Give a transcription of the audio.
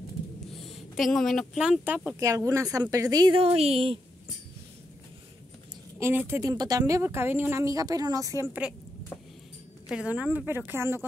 Tengo menos plantas porque algunas se han perdido y en este tiempo también, porque ha venido una amiga, pero no siempre. Perdonadme, pero es que ando con